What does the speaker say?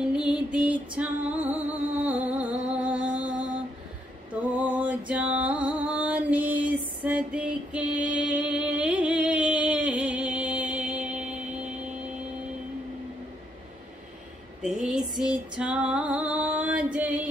दी छां तो जान सदके। देसी छां।